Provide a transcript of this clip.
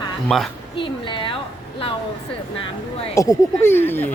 มา อิ่มแล้วเราเสิร์ฟน้ำด้วย โอ้ย